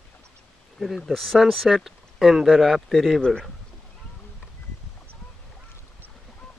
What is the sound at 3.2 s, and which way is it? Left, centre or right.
Speech, centre.